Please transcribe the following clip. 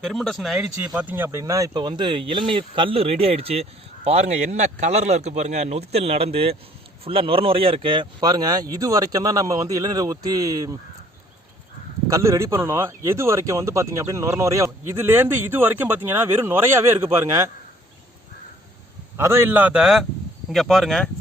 Permutation ஆயிடுச்சு. பார்த்தீங்க அப்படின்னா இப்போ வந்து இளநீர் கல் ரெடி ஆயிடுச்சு. பாருங்க என்ன கலரில் இருக்கு பாருங்க. நொதித்தல் நடந்து ஃபுல்லாக நுர நுறையா இருக்கு பாருங்க. இது வரைக்கும் தான் நம்ம வந்து இளநீரை ஊற்றி கல் ரெடி பண்ணணும். எது வரைக்கும் வந்து பார்த்தீங்க அப்படின்னா நுர நுறையா, இதுலேருந்து இது வரைக்கும் பார்த்தீங்கன்னா வெறும் நுறையாவே இருக்கு பாருங்க. அதை இல்லாத இங்கே பாருங்க.